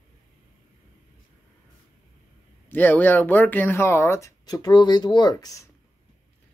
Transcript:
Yeah, we are working hard to prove it works.